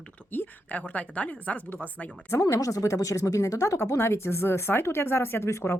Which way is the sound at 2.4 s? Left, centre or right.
Left.